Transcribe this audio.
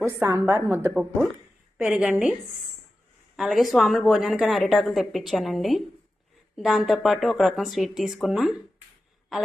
సాంబార్, ముద్దపప్పు, పెరుగండి. అలాగే స్వాముల భోజనానికని అరిటాకులు తెప్పించానండి. దాంతోపాటు ఒక రకం స్వీట్ తీసుకున్నా.